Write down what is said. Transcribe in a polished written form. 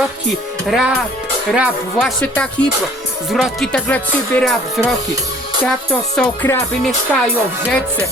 Rap, rap, właśnie tak hip-hop. Zwrotki tak dla ciebie rap, wzroki. Tak to są kraby, mieszkają w rzece.